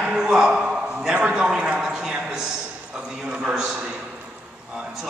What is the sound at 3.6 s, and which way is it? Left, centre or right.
Speech, centre.